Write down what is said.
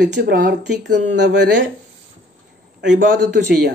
വിളിച്ച് പ്രാർത്ഥിക്കുന്നവരെ ഇബാദത്ത് ചെയ്യാൻ.